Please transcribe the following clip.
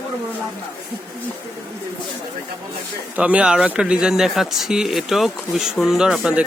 তো আমি আরো একটা ডিজাইন দেখাচ্ছি, এটাও খুবই সুন্দর, আপনারা।